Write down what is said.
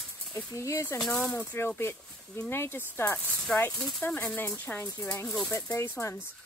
If you use a normal drill bit, you need to start straight with them and then change your angle, but these ones